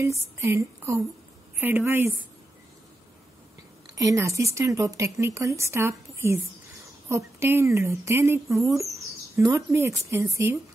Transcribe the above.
And advice and assistance of technical staff is obtained, then it would not be expensive.